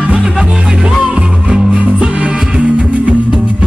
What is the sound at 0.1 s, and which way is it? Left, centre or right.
Music, right.